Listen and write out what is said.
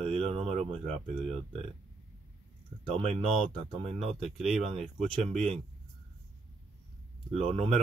Le di los números muy rápido yo a ustedes. Tomen nota, escriban, escuchen bien. Los números.